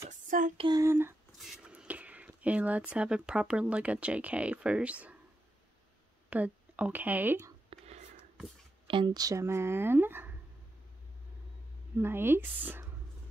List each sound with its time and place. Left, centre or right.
0.1 s female singing: right
0.7 s speech: centre
6.3 s speech: centre
7.7 s whispering: right
8.8 s speech: centre
12.0 s speech: centre